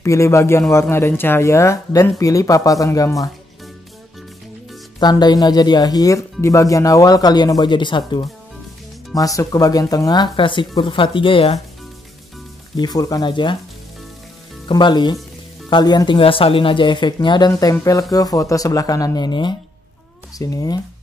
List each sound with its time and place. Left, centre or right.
0.0 s speech: centre
5.0 s speech: centre
12.7 s speech: centre
14.7 s speech: centre